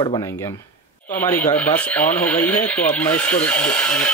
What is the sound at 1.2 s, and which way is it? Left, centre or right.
Speech, centre.